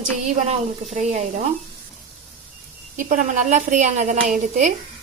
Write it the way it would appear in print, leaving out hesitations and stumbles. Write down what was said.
கொஞ்சம் ஈவனாக உங்களுக்கு ஃப்ரை ஆகிடும். இப்போ நம்ம நல்லா ஃப்ரை ஆனதெல்லாம் எடுத்து